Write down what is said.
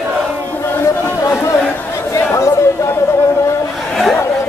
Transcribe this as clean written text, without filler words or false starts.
Bangladesh.